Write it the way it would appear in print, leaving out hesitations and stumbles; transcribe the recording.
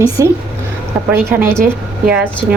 নিছি। তারপরে এখানে এই যে পেঁয়াজ, চিংড়ি।